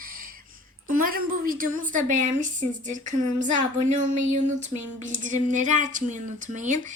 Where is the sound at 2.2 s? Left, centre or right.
Right.